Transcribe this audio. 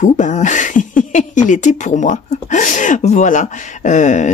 Coup, ben, il était pour moi. Voilà.